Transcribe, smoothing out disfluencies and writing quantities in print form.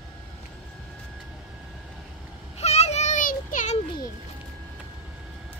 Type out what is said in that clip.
Halloween candy.